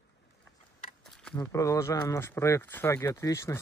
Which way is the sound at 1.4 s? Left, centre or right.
Left.